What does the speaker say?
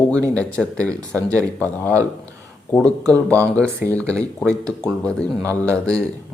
ரோகிணி நட்சத்திரத்தில் சஞ்சரிப்பதால் கொடுக்கல் வாங்கல் செயல்களை குறைத்து கொள்வது நல்லது.